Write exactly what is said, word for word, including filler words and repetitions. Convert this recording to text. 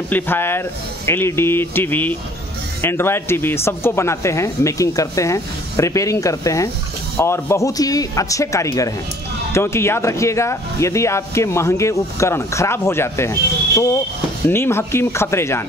Amplifier, L E D T V, Android T V सबको बनाते हैं, मेकिंग करते हैं, रिपेयरिंग करते हैं और बहुत ही अच्छे कारीगर हैं। क्योंकि याद रखिएगा, यदि आपके महंगे उपकरण खराब हो जाते हैं तो नीम हकीम खतरे जान।